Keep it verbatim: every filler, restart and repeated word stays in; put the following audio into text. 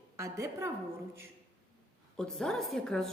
А де праворуч? От зараз якраз.